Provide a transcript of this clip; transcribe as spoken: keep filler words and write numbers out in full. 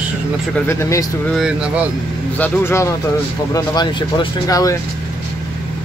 Na przykład w jednym miejscu były za dużo, no to po bronowaniu się porozciągały.